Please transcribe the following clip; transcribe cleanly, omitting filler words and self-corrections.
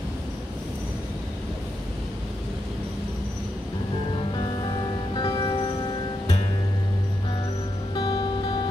(no speech)